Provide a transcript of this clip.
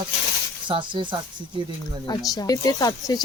700 700ची range मध्ये येणार. अच्छा, ते 700.